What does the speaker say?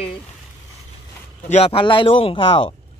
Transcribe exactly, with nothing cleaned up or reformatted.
เหยื่อพันไรลุงข้าว